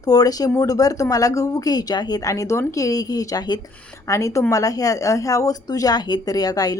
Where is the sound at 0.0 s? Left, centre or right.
Left.